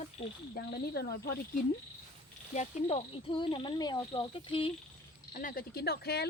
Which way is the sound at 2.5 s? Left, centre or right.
Left.